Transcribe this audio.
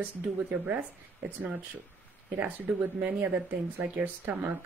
Do with your breast. It's not true. It has to do with many other things like your stomach.